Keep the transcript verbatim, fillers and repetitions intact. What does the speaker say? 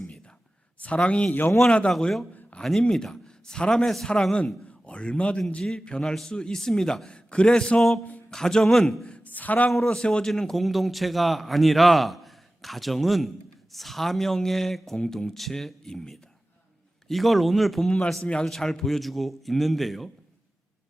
사랑이 영원하다고요? 아닙니다. 사람의 사랑은 얼마든지 변할 수 있습니다. 그래서 가정은 사랑으로 세워지는 공동체가 아니라 가정은 사명의 공동체입니다. 이걸 오늘 본문 말씀이 아주 잘 보여주고 있는데요.